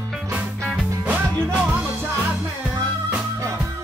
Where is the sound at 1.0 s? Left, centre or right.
Centre.